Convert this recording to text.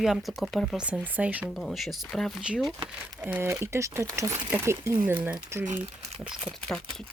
Tylko Purple Sensation, bo on się sprawdził. I też te czosnki takie inne, czyli na przykład taki.